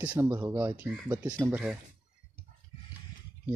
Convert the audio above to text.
32 number होगा, I think 32 number है।